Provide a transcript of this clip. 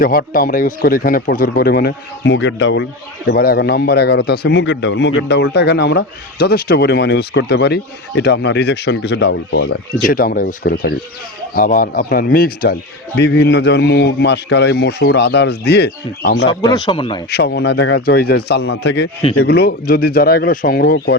হটটা আমরা ইউজ করি এখানে প্রচুর পরিমাণে মুগের ডাউল। এবার এখন নাম্বার 11-তে আছে মুগের ডাউল। মুগের ডাউলটা এখানে আমরা যথেষ্ট পরিমাণে ইউজ করতে পারি। এটা আপনার রিজেকশন কিছু ডাউল পাওয়া যায়, সেটা আমরা ইউজ করে থাকি। আবার আপনার মিক্সড ডাল বিভিন্ন যেমন মুগ, মাসকালাই, মসুর, আদার্স দিয়ে আমরা সবগুলোর সমন্বয় সমন্বয় দেখা যাচ্ছে ওই যে চালনা থেকে এগুলো যদি যারা এগুলো সংগ্রহ করে।